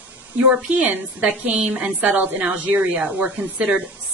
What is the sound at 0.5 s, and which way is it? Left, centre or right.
A woman's voice, centre.